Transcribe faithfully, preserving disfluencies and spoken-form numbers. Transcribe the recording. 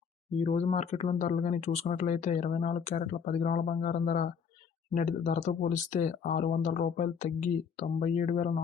ఈ రోజు మార్కెట్లో ధరలు కానీ చూసుకున్నట్లయితే ఇరవై నాలుగు క్యారెట్ల పది గ్రాముల బంగారం ధర నిన్నటి ధరతో పోలిస్తే ఆరు వందల రూపాయలు తగ్గి తొంభై ఏడు వేల.